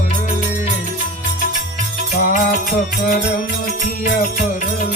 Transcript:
પરલે, પાપ કર્મ થયા પરલે.